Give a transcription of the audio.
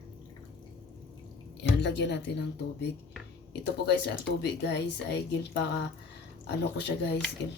Yan, lagyan natin ng tubig. Ito po guys, ang tubig guys ay ginpa, ano ko siya guys,